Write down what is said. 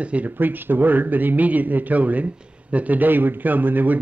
To preach the word, but immediately told him that the day would come when they wouldn't.